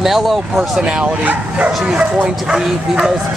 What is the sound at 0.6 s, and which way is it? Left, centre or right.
Speech, centre.